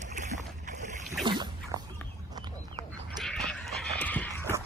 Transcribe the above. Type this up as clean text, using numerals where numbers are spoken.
(no speech)